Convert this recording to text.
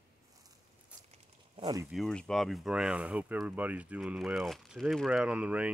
Howdy viewers, Bobby Brown. I hope everybody's doing well. Today we're out on the range.